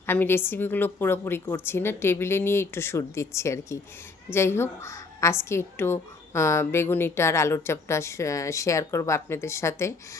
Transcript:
আমি রেসিপিগুলো পুরোপুরি করছি না, টেবিলে নিয়ে একটু শ্যুট দিচ্ছি আর কি। যাই হোক, আজকে একটু বেগুনিটা আর আলুর চপটা শেয়ার করবো আপনাদের সাথে।